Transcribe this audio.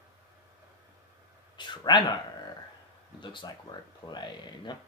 Tremor. Looks like we're playing.